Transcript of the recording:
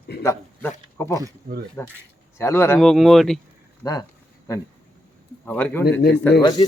దా దా కుప్పం దా శాలువారా. ఇంకోటి. దా రండి. వారికి ఇవ్వండి, ఇస్తారు. వారికి.